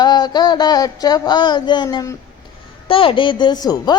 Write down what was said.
കടാക്ഷഭാജനം. തടിത്.